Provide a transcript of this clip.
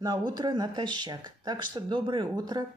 На утро натощак. Так что доброе утро.